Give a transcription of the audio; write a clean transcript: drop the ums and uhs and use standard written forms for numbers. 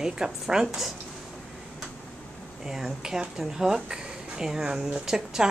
Up front, and Captain Hook, and the Tick-Tock.